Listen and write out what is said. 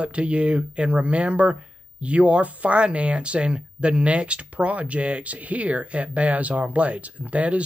Up to you. And remember, you are financing the next projects here at Bazzon Blades. That is